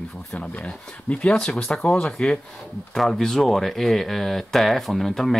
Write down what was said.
Funziona bene. Mi piace questa cosa che tra il visore e te fondamentalmente.